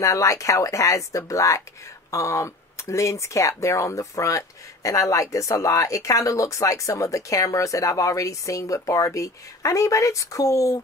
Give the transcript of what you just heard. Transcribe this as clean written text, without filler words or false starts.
And I like how it has the black lens cap there on the front. And I like this a lot. It kind of looks like some of the cameras that I've already seen with Barbie. I mean, but it's cool.